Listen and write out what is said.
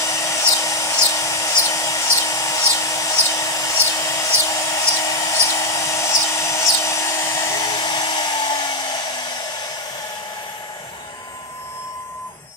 (no speech)